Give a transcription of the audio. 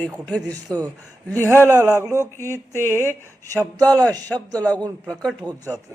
कुठे दिसतं? लिहायला लागलो की ते शब्दाला शब्द लागून प्रकट होत जातं.